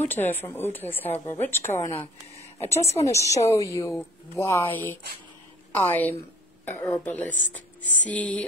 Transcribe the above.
Ute from Ute's Herbal Witch Corner. I just want to show you why I'm a herbalist. See